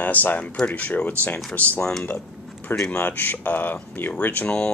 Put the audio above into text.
S, I'm pretty sure it would stand for Slim, but pretty much the original.